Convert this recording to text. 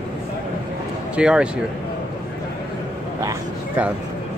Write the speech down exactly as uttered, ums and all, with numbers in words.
J R is here. Ah, got him.